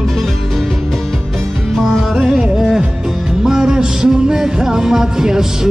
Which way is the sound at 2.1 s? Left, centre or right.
Centre.